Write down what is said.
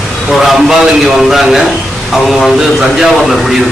ஒரு அம்பாள் இங்கே வந்தாங்க. அவங்க வந்து தஞ்சாவூரில்.